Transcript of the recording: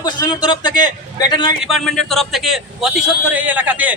প্রশাসনের তরফ থেকে, ভেটেরিনারি ডিপার্টমেন্টের তরফ থেকে অতি সত্বর এই এলাকাতে।